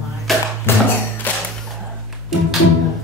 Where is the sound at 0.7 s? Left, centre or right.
Left.